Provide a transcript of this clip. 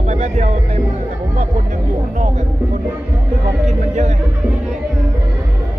ไปแป๊บเดียวเต็มแต่ผมว่าคนยังอยู่ข้างนอกกันคนคือของกินมันเยอะไง